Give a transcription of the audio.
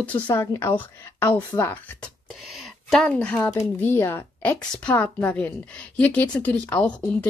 Sozusagen auch aufwacht. Dann haben wir Ex-Partnerin. Hier geht's natürlich auch um